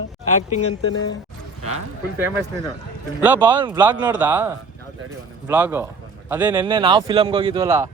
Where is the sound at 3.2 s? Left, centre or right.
Centre.